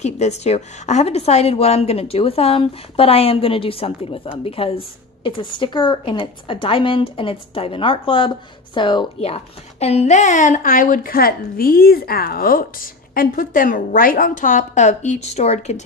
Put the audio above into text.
Keep this too. I haven't decided what I'm going to do with them, but I am going to do something with them because it's a sticker and it's a diamond and it's Diamond Art Club. So yeah. And then I would cut these out and put them right on top of each stored container.